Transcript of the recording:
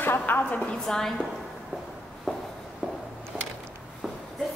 Have other design. The